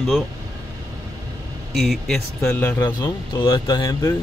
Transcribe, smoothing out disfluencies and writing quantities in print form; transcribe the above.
Y esta es la razón, toda esta gente.